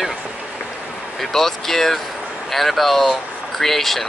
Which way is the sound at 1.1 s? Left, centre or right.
Centre.